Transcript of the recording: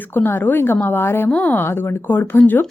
తీసుకున్నారు. ఇంకా మా వారేమో అదిగోండి కోడిపుంజు.